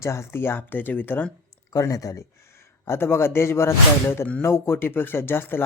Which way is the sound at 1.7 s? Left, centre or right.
Left.